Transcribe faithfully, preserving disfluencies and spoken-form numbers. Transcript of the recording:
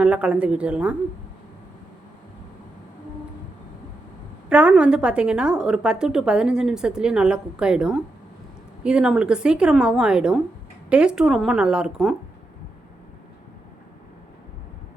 நல்லா கலந்து விட்டுடலாம். ப்ரான் வந்து பார்த்திங்கன்னா ஒரு பத்து டு பதினஞ்சு நிமிஷத்துலேயே நல்லா குக் ஆகிடும். இது நம்மளுக்கு சீக்கிரமாகவும் ஆகிடும், டேஸ்ட்டும் ரொம்ப நல்லாயிருக்கும்.